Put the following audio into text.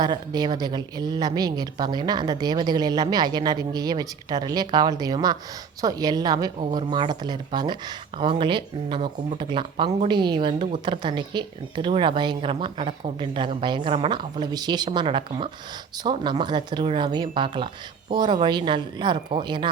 தேவதைகள் எல்லாமே இங்கே இருப்பாங்க. ஏன்னா அந்த தேவதைகள் எல்லாமே ஐயனார் இங்கேயே வச்சுக்கிட்டார் இல்லையா, காவல் தெய்வமாக. ஸோ எல்லாமே ஒவ்வொரு மாடத்தில் இருப்பாங்க. அவங்களே நம்ம கும்பிட்டுக்கலாம். பங்குனி வந்து உத்திரத்தன்னைக்கு திருவிழா பயங்கரமாக நடக்கும் அப்படின்றாங்க. பயங்கரமான அவ்வளோ விசேஷமாக நடக்குமா. ஸோ நம்ம அந்த திருவிழாவையும் பார்க்கலாம். போகிற வழி நல்லாயிருக்கும். ஏன்னா.